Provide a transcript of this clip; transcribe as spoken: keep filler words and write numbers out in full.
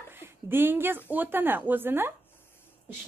Dengiz o'tini o'zini.